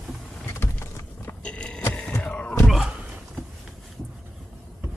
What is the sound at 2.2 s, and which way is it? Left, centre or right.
Music, centre.